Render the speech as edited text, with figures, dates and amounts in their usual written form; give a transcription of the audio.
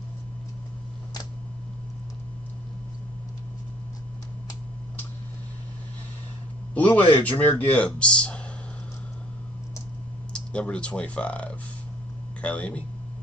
Blue Wave, Jahmyr Gibbs. Number to 25. Kylie Amy.